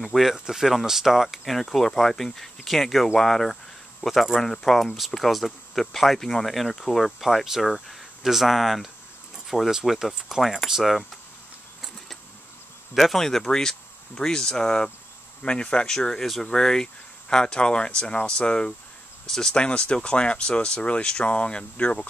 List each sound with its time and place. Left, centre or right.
0.0 s speech: centre
7.1 s speech: centre
12.9 s speech: centre
19.2 s speech: centre
19.5 s speech: left